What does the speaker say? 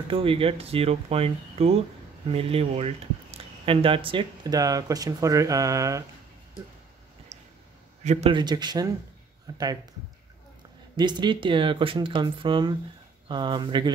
To we get 0.2 millivolt. And that's it, the question for ripple rejection type. These three questions come from regular.